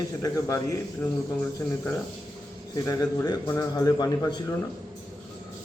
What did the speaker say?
সেটাকে বাড়িয়ে তৃণমূল কংগ্রেসের নেতারা সেটাকে ধরে ওখানে হালে পানি পাচ্ছিল না।